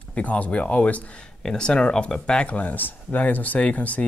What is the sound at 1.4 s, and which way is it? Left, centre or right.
Speech, centre.